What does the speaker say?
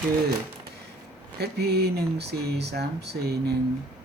คือ HP 14341